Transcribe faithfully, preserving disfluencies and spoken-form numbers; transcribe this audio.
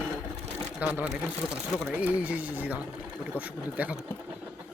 দাঁড়ান দাঁড়ান, এখানে স্লো করেন, স্লো করেন। এই এই এই, এই, দাঁড়ান, ওটা দর্শক বন্ধু দেখাবো।